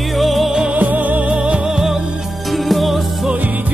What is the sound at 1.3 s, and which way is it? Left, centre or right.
Music, right.